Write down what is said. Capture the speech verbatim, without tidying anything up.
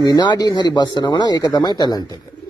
විනාඩියෙන් හරි බස්සනවා නම් ඒක තමයි ටැලන්ට් එක.